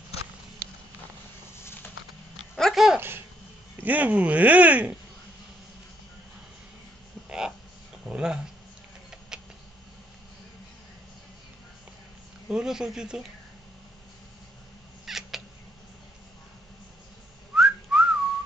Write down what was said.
Qué bueno. Hola. Hola, papito.